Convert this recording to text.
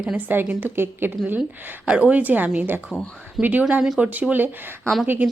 এখানে স্যার কিন্তু কেক কেটে নিলেন। আর ওই যে আমি দেখো ভিডিওটা আমি করছি বলে আমাকে কিন্তু।